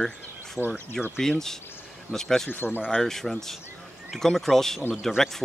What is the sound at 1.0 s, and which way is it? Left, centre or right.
Speech, centre.